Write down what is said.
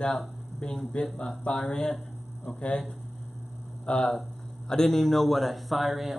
Without being bit by a fire ant, okay? I didn't even know what a fire ant